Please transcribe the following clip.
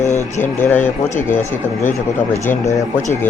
જૈન ડેરાએ પહોંચી ગયા છીએ. તમે જોઈ શકો છો, આપણે જૈન ડેરાએ પહોંચી ગયા.